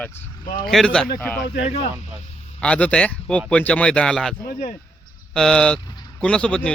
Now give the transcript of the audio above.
खेडचा. आदत आहे ओपनच्या मैदानाला आज. कुणासोबत?